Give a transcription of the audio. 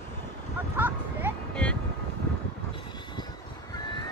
I touched it. Yeah.